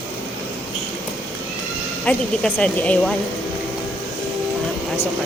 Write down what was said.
Ay, digdi ka sa DIY. Ah, pasok ka.